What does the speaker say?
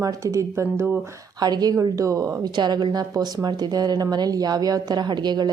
ಮಾಡ್ತಿದ್ದಿದ್ದು ಬಂದು ಅಡುಗೆಗಳ್ದು ವಿಚಾರಗಳನ್ನ ಪೋಸ್ಟ್ ಮಾಡ್ತಿದ್ದೆ. ಅಂದರೆ ನಮ್ಮ ಮನೇಲಿ ಯಾವ್ಯಾವ ಥರ ಅಡುಗೆಗಳು.